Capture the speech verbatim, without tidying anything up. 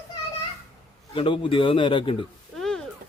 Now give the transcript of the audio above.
കണ്ടപ്പോ പുതിയത് നേരാക്കുന്നുണ്ട്.